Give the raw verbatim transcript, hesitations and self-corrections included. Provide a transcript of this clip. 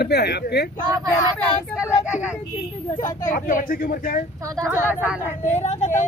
पे आए आपके? आपके बच्चे की उम्र क्या है? चौदह साल है। तेरह।